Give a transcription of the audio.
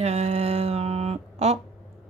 O.